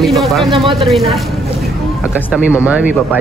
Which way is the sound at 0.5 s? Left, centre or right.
Right.